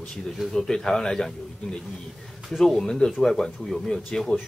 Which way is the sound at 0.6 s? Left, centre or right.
Centre.